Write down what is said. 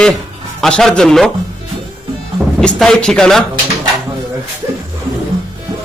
আসার জন্য স্থায়ী ঠিকানা।